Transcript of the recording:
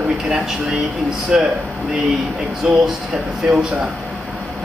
We can actually insert the exhaust HEPA filter.